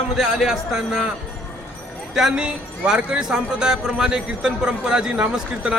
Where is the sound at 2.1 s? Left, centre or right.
Centre.